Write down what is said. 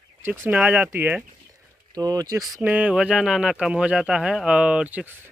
Chicks में आ जाती है तो चिक्स में वज़न आना कम हो जाता है और चिक्स।